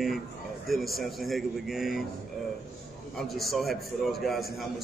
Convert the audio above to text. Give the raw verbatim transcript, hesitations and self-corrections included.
Uh, Dylan Sampson, heck of a game. Uh, I'm just so happy for those guys and how much.